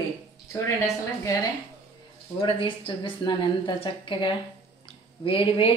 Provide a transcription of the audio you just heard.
చూడండి అసలు గారె ఊడదీసి చూపిస్తున్నాను ఎంత చక్కగా వేడి వేడి.